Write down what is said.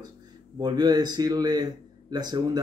Volvió a decirle la segunda